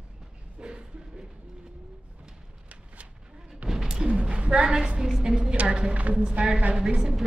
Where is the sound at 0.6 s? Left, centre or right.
Right.